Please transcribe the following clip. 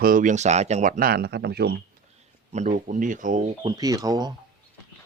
ภอเวียงสาจังหวัดน่านนะครับท่านผู้ชม มาดูคุณพี่เขา